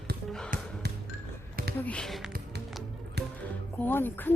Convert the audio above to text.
여기 공원이 큰.